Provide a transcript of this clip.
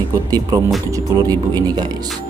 Ikuti promo 70.000 ini guys.